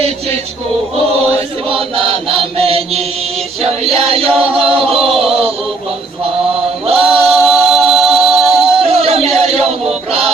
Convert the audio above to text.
Річечку, ось вона на мені, щоб я його голубом звала, щоб я йому.